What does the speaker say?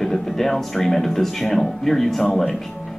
At the downstream end of this channel, near Utah Lake.